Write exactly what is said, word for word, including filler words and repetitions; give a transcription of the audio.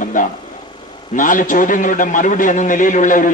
എന്താണ്? നാല് ചോദ്യങ്ങളുടെ മറുപടി എന്ന നിലയിലുള്ള ഒരു.